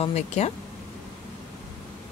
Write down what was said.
വെക്കുക.